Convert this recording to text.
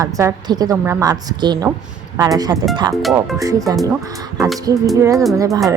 বাজার থেকে তোমরা মাছ কেনো, বারাসাতে থাকো, অবশ্যই জানিও। আজকের ভিডিওটা তোমাদের ভালো।